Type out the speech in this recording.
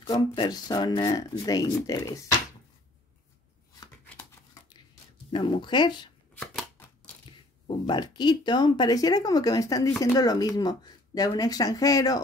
con persona de interés. Una mujer. Un barquito. Pareciera como que me están diciendo lo mismo de un extranjero.